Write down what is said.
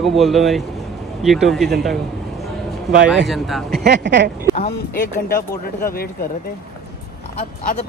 को बोल दो मेरी यूट्यूब की जनता को बाय बाय जनता। हम 1 घंटा पोर्ट्रेट का वेट कर रहे थे, आधे।